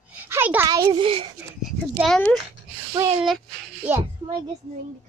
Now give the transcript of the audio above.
Hi guys. Then when yes, Mike is doing.